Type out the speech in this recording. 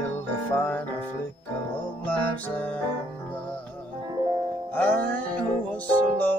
The final flicker of life's ember. I who was so